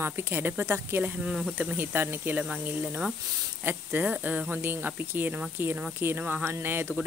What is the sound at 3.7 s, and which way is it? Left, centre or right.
Speech, right.